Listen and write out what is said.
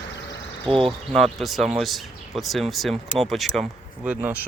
По надписам, ось по цим всім кнопочкам видно, що.